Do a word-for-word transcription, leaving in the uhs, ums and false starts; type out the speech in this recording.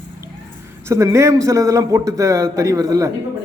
Sir, இந்த name சில இதெல்லாம் போட்டு த தெரிய வருதுல்ல? கண்டிப்பாக.